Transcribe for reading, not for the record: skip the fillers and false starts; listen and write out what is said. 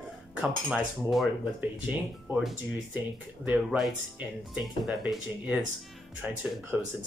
compromise more with Beijing, or do you think they're right in thinking that Beijing is trying to impose